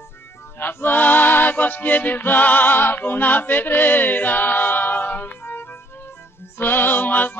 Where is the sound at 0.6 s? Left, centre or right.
Left.